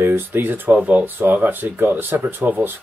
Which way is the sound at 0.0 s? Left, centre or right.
Right.